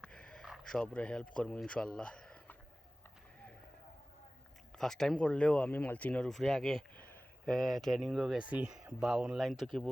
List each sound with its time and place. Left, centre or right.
0.0 s a sound: centre
0.7 s speech: centre
4.7 s speech: centre; by 6.2 s left
6.2 s speech: centre
6.9 s a sound: left
7.4 s speech: centre
8.4 s speech: right
9.4 s speech: centre